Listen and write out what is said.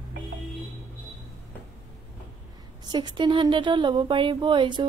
1600ত ল'ব পাৰিব এইযোৰ।